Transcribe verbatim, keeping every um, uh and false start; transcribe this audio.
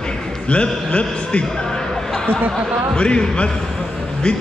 Lip lipstick. Hoorie, wat wie?